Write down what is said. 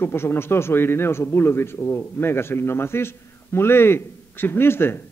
Ο γνωστός ο Ειρηναίος ο Μπούλοβιτς, ο μέγας ελληνομαθής, μου λέει ξυπνήστε.